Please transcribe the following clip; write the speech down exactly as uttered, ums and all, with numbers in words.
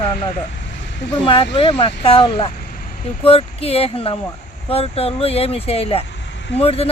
అన్నాడు. ఇప్పుడు మాకు మాకు కావాలా. ఈ కోర్టుకి వేసినాము, కోర్టు వాళ్ళు ఏమీ చేయలే. మూడు దినాలు.